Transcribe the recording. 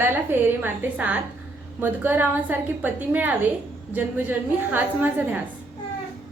फेरे मारते सात. मधुकररावांसारखे पती मिळावे, जन्मोजन्मी हाच माझा ध्यास.